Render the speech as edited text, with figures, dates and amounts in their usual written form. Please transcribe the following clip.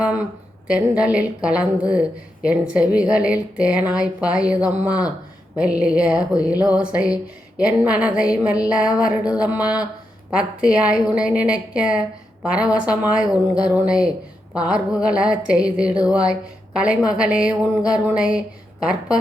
தென்றலில் கலந்து என் செவிகளில் தேனாய் பாயுதம்மா. மெல்லிய குயிலோசை என் மனதை மெல்ல வருடுதம்மா. பக்தியாய் உனை நினைக்க பரவசமாய் உன் கருணை பார்வுகளச் செய்திடுவாய். கலைமகளே உன் கருணை கற்ப.